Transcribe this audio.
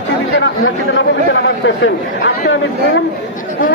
মসজিদে নববীতে নামাজ পড়ছেন। আপনি আমি কোন